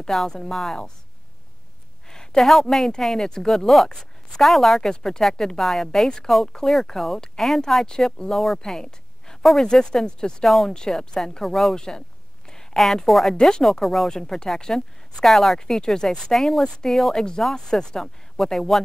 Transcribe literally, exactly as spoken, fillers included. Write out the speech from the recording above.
Thousand miles. To help maintain its good looks, Skylark is protected by a base coat, clear coat, anti-chip lower paint for resistance to stone chips and corrosion. And for additional corrosion protection, Skylark features a stainless steel exhaust system with a one